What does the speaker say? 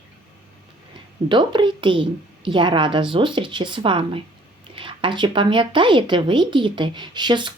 Добрий день! Я рада зустрічі з вами. А чи пам'ятаєте ви, діти, що з